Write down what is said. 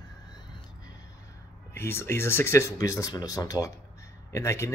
He's a successful businessman of some type, and they can